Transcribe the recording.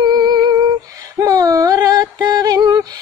മാറാത്തവൻ.